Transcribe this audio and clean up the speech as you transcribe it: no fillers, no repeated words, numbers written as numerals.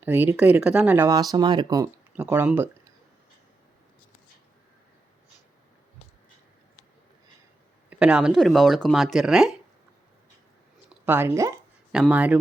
அது இருக்க இருக்க தான் நல்லா வாசமாக இருக்கும் இந்த குழம்பு. இப்போ நான் வந்து ஒரு பவுலுக்கு மாற்றிடுறேன். பாருங்கள், நம்ம.